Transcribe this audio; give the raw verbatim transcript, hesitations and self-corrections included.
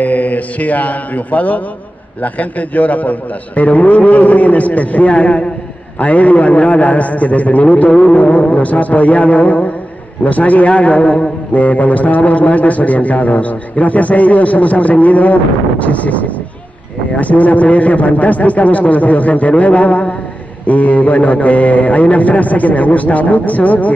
Sí han triunfado, la gente llora por el taxi. Pero muy, muy, muy en especial a Edu Andradas, que desde el minuto uno nos ha apoyado, nos ha guiado eh, cuando estábamos más desorientados. Gracias a ellos hemos aprendido muchísimo. Eh, ha sido una experiencia fantástica, hemos conocido gente nueva y bueno, que hay una frase que me gusta mucho. Que